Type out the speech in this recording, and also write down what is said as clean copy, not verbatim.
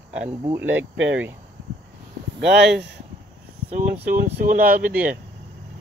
And Bootleg Perry. Guys, soon, soon, soon I'll be there.